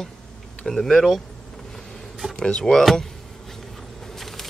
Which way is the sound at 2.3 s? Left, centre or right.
Left.